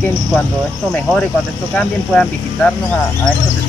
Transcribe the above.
Cuando esto mejore, cuando esto cambie, puedan visitarnos a estos.